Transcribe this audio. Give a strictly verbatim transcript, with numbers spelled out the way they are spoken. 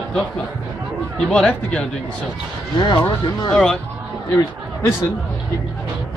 Off, mate. You might have to go and do it yourself. Yeah, I reckon, mate. All right. Here is. Listen. You,